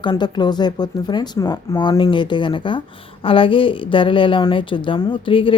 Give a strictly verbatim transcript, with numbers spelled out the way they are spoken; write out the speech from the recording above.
అంతా క్లోజ్ అయిపోతుంది friends morning అయితే కనుక. అలాగే ధరలు ఎలా ఉన్నాయో చూద్దాము. త్రీ.